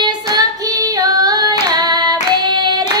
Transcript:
સખીઓ આવે.